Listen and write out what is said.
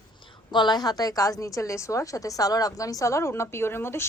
গলায় হাতায় কাজ, নিচে লেস ওয়ার্ক, সাথে সালোয়ার আফগানি সালোয়ার, ওড়না পিওরের মধ্যে।